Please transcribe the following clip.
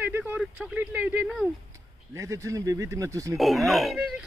ल्याइदिएको, अरू चक्लेट ल्याइदिएनौ? ल्याइदिएको छु नि बेबी, तिमीलाई चुस्ने कुरा।